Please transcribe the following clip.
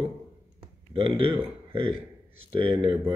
Done deal. Hey, stay in there, buddy.